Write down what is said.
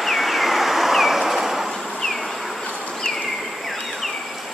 (no speech)